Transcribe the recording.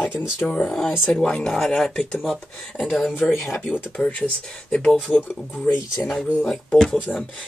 Back in the store, I said why not, and I picked them up, and I'm very happy with the purchase. They both look great, and I really like both of them.